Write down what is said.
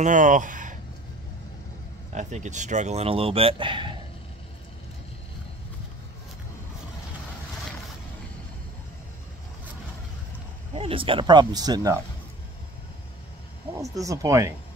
No, I think it's struggling a little bit. And it's got a problem sitting up. Almost disappointing.